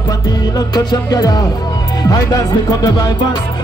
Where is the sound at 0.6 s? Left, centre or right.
Left.